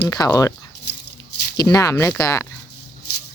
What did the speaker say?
นข้าวกินน้ำแล้วก็